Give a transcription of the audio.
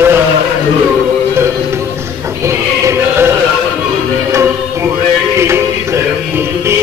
Murali.